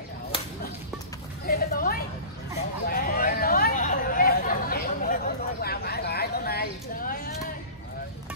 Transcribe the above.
Tối. Tối. Tối nay. Trời ơi.